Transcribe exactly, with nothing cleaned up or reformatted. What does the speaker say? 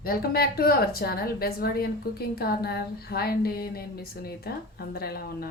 Welcome back to our channel Bezawadian cooking corner. Hi అండి, నేను మీ సునీత. అందరు ఎలా ఉన్నారు?